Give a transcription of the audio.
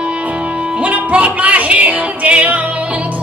When I brought my hand down.